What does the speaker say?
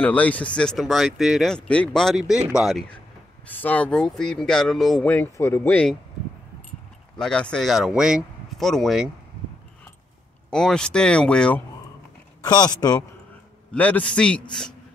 Ventilation system right there. That's big body, big body. Sunroof, even got a little wing for the wing. Like I said, got a wing for the wing. Orange steering wheel, custom, leather seats.